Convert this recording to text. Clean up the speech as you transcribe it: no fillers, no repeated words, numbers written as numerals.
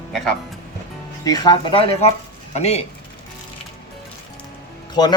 นะครับ ตี้ขาดบ่ได้เลยครับ อันนี้ ถั่วเน